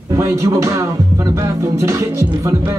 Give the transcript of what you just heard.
When you around, from the bathroom to the kitchen, from the bed.